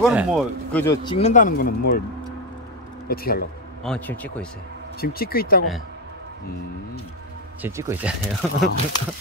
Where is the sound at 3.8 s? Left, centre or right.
Centre.